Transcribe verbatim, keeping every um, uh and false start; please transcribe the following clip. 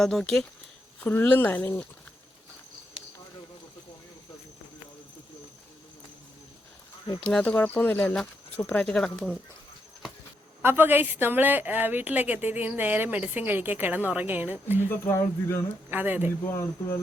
അത് നോക്കിയേ, ഫുള്ള് നനഞ്ഞു. വീട്ടിനകത്ത് കുഴപ്പമൊന്നുമില്ല, എല്ലാം സൂപ്പറായിട്ട് കിടക്കുന്നു. അപ്പോൾ ഗൈസ്, നമ്മൾ വീട്ടിലേക്ക് എത്തിയിട്ട് ഇനി നേരെ മെഡിസിൻ കഴിക്കാൻ കിടന്നുറങ്ങുകയാണ്. ഇന്നത്തെ ട്രാവൽ തീരാണ്. അതെ അതെ. ഇനിയിപ്പോ അടുത്ത.